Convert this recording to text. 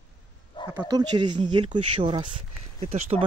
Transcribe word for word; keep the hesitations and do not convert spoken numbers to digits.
А потом через недельку еще раз. Это чтобы